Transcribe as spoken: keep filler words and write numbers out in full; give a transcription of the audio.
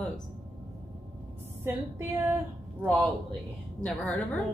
Close. Cynthia Rowley. Never heard of her.